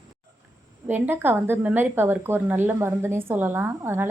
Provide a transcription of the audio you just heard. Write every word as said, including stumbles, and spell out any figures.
வெண்டைக்காய் வந்து மெமரி பவருக்கு ஒரு நல்ல மருந்துனே சொல்லலாம். அதனால்.